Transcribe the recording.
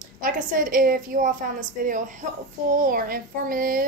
Like I said, if you all found this video helpful or informative,